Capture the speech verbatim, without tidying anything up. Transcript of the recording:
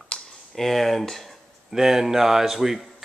And then uh, as we